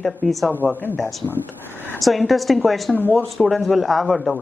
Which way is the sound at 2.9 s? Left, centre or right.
Left.